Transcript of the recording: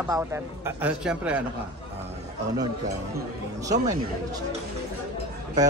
About it? Siyempre, ano ka, honored ka in so many ways. Pero